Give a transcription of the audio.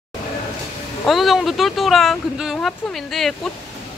어느 정도 똘똘한 근조용 하품인데 꽃.